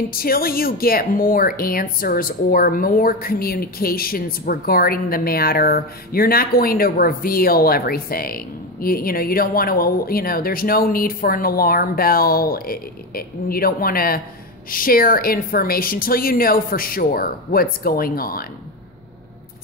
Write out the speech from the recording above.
Until you get more answers or more communications regarding the matter, you're not going to reveal everything. You don't want to, there's no need for an alarm bell. You don't want to share information until you know for sure what's going on.